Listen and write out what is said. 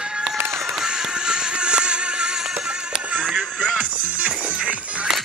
Bring it back.